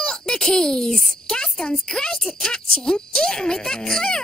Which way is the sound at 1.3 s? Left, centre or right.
Left.